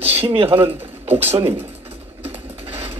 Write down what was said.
침해하는 독선입니다.